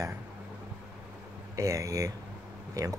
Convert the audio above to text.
Eyaye.